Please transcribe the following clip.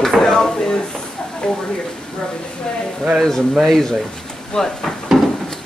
Self is over here, rubbing. That is amazing. What?